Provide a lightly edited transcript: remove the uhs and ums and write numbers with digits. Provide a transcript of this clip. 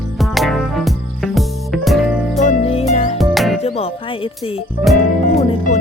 ต้นนี้นะหนูจะบอกให้ FC ผู้ในพล